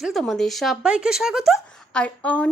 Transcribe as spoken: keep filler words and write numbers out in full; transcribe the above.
তোমাদের সবাইকে স্বাগত আর।